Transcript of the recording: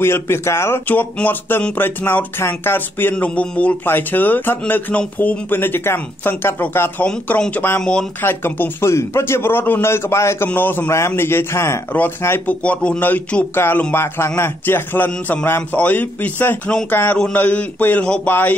វាលពាសកាលជាប់មាត់ស្ទឹងព្រែកត្នោតខាងកើតស្ពានរង្វង់មូលផ្លែឈើស្ថិតនៅក្នុងភូមិពាណិជ្ជកម្មសង្កាត់រកាធំក្រុងច្បារមនខេត្តកំពង់ស្ពឺ។ ប្រជាពលរដ្ឋរស់នៅក្បែរគំនរសំរាមនិយាយថារាល់ថ្ងៃពួកគាត់រស់នៅជួបការលំបាកខ្លាំងណាស់ជះក្លិនសំរាមស្អុយពិសេសក្នុងការរស់នៅពេលហូបបាយ។